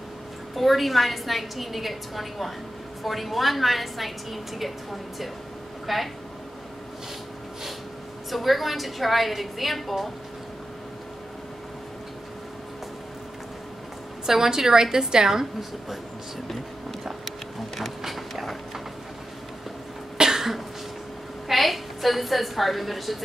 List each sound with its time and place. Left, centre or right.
0.6 s a woman's voice: centre
5.9 s a woman's voice: centre
8.3 s a woman's voice: centre
14.2 s a woman's voice: centre
18.0 s a sound: centre
20.2 s cough: centre
21.5 s a woman's voice: centre